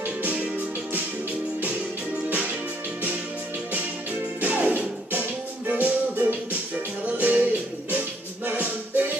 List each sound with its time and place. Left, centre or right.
0.0 s music: right
4.4 s music: right
8.5 s music: right